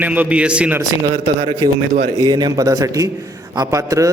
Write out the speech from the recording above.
M व BSc nursing अर्हताधारक हे उमेदवार ANM पदासाठी अपात्र.